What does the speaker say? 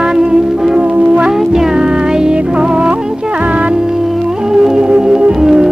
นหัวใจ ของฉัน